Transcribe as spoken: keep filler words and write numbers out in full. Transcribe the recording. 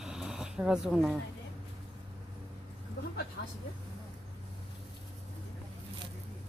해가지고 나. 그거 한 발 다 하시게?